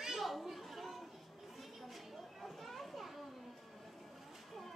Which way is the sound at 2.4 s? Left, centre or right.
Centre.